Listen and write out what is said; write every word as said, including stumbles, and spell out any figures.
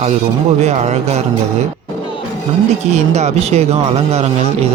அது ரொம்பவே அழகாக இருந்தது. நந்திக்கு இந்த அபிஷேகம், அலங்காரங்கள் இது.